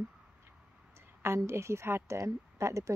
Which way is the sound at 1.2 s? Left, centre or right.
Right.